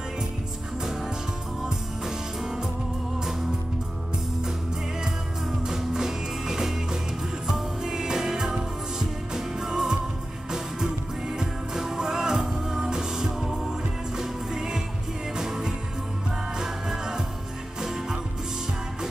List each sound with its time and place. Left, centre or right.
1.6 s music: centre
5.7 s music: centre
11.3 s music: centre